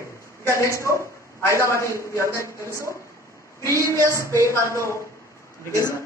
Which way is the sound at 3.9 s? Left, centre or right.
Right.